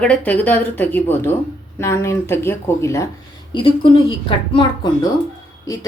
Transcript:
ಹೊರಗಡೆ ತೆಗೆದಾದರೂ ತೆಗಿಬೋದು, ನಾನೇನು ತೆಗಿಯೋಕ್ಕೆ ಹೋಗಿಲ್ಲ. ಇದಕ್ಕೂ ಹೀಗೆ ಕಟ್ ಮಾಡಿಕೊಂಡು ಈ.